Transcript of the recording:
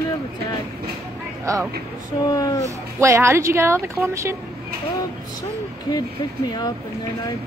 Have a tag. Oh. So, Wait, how did you get out of the claw machine? Some kid picked me up and then I